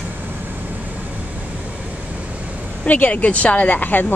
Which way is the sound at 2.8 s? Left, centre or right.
Left.